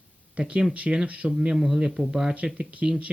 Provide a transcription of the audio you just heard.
Таким чином, щоб ми могли побачити кінчик.